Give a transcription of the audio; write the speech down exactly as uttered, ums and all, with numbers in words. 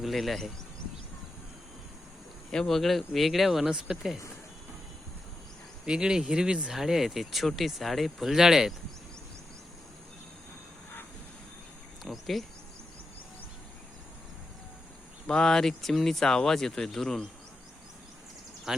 उगलेले आहे. या वेगळ्या वेगळ्या वनस्पती आहेत, वेगळी हिरवी झाडे आहेत, हे छोटी झाडे, फुलझाडे आहेत. ओके, बारीक चिमणीचा आवाज येतोय दुरून.